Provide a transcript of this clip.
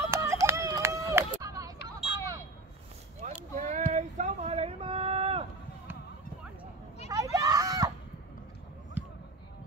尹琪收埋你嘛！係啊！